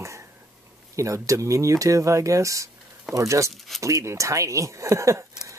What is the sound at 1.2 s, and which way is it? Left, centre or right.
Speech, right.